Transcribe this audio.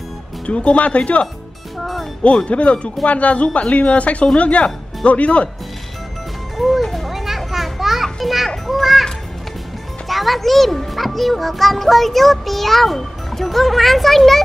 Chú công an thấy chưa? Rồi. Ôi, thế bây giờ chú công an ra giúp bạn Lim xách xô nước nhá. Rồi đi thôi. Ui dồi, nặng cả quá, nặng quá. Chào bác Lim, bác Lim có cần tôi giúp gì không? Chú công an xách nước.